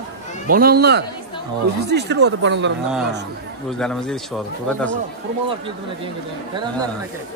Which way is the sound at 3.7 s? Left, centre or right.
Centre.